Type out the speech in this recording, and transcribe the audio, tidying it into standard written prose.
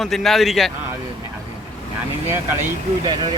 തിന്നാതിരിക്കാൻ. ആ, അത് തന്നെ, അത് തന്നെ. ഞാനിങ്ങനെ കളയിക്കൂല.